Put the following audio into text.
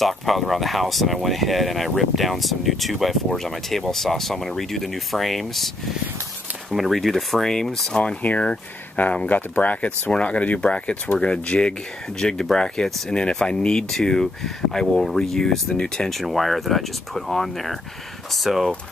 Stockpiled around the house, and I went ahead and I ripped down some new 2x4s on my table saw. So I'm going to redo the new frames. I'm going to redo the frames on here. Got the brackets. We're not going to do brackets. We're going to jig the brackets, and then if I need to, I will reuse the new tension wire that I just put on there. So.